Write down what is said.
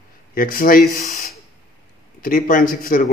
Exercise 3.6.